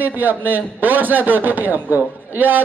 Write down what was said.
थी अपने दोष न देती थी हमको। या।